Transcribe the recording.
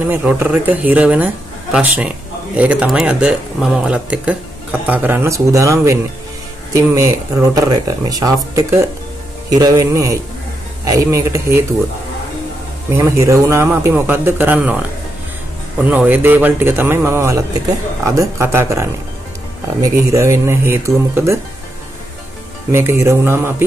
මේ රොටර් එක හිර වෙන ප්‍රශ්නය. ඒක තමයි අද මම ඔයාලත් එක්ක කතා කරන්න සූදානම් වෙන්නේ. ඉතින් මේ රොටර් එක, මේ ෂාෆ්ට් එක හිර වෙන්නේ ඇයි? ඇයි මේකට හේතුව? මෙහෙම හිර වුණාම අපි මොකද්ද කරන්න ඕන? ඔන්න ඔය දේවල් ටික තමයි මම ඔයාලත් එක්ක අද කතා කරන්නේ. මේක හිර වෙන්න හේතුව මොකද? මේක හිර වුණාම අපි